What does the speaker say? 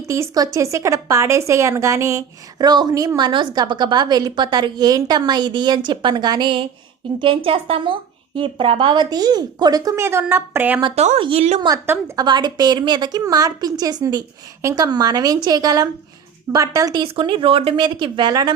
తీసుకొచ్చేసి ఇక్కడ పాడేసేయి అనగానే రోహిణి మనోజ్ గబగబా వెళ్ళిపోతారు. ఏంటమ్మా ఇది అని చెప్పనగానే ఇంకేం చేస్తాము, ఈ ప్రభావతి కొడుకు మీద ఉన్న ప్రేమతో ఇల్లు మొత్తం వాడి పేరు మీదకి మార్పించేసింది. ఇంకా మనమేం చేయగలం? బట్టలు తీసుకుని రోడ్డు మీదకి వెళ్ళడం.